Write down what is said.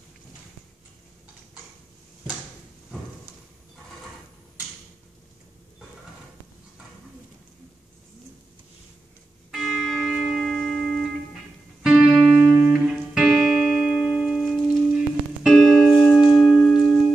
(no speech)